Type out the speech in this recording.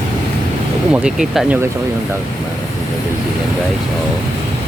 So, kung makikita nyo guys, oh, yung dark building yan guys. Oh.